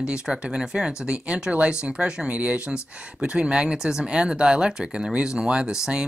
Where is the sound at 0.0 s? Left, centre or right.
Centre.